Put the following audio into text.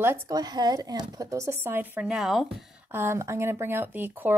Let's go ahead and put those aside for now. I'm going to bring out the coral.